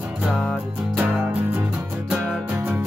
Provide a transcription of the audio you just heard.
Da da da da da da da.